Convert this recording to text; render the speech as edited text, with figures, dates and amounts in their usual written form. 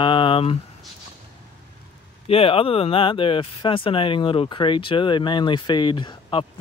Yeah, other than that, they're a fascinating little creature. They mainly feed up